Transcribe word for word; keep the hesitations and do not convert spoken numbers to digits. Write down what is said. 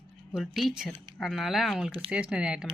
ஒரு டீச்சர், அதனால் அவங்களுக்கு ஸ்டேஷ்னரி ஐட்டம்.